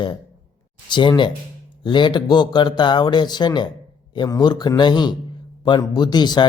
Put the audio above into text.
જેને let go કરતા આવડે છે ને, એ મૂર્ખ નહીં પણ બુદ્ધિશાળી.